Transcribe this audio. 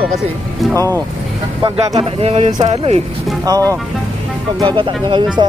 Kasi Oo. Panggagata niya ngayon sa ano eh. Oo. Panggagata niya ngayon sa